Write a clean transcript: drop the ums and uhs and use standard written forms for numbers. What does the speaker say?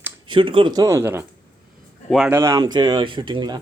Shoot करतो जरा वाड्याला आमच्या शूटिंगला.